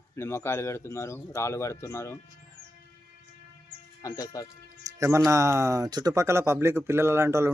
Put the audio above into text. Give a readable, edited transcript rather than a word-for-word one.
నిమ్మకాయలు పెడుతున్నారు, రాళ్ళు కడుతున్నారు, అంతే సార్. ఏమన్నా చుట్టుపక్కల పబ్లిక్ పిల్లలు లాంటి వాళ్ళు?